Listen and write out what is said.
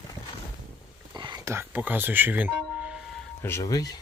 Так, показую, що він живий.